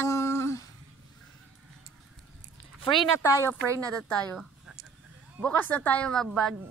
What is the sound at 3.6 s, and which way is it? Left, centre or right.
Speech, centre.